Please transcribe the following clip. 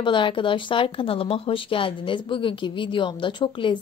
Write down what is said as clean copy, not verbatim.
Merhabalar arkadaşlar, kanalıma hoş geldiniz. Bugünkü videomda çok lezzetli